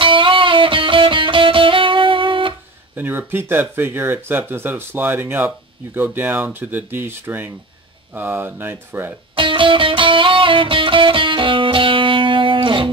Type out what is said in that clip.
Then you repeat that figure, except instead of sliding up, you go down to the D string, 9th fret.